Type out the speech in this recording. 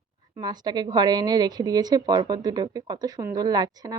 মাছটাকে ঘরে এনে রেখে দিয়েছে পরপর দুটোকে। কত সুন্দর লাগছে না।